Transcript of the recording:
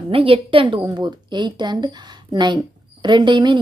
அப்படின்னா 8 and 9, 8 and 9 ரெண்டையுமே.